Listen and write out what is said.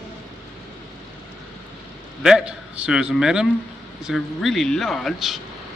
That, sirs and madam, is a really large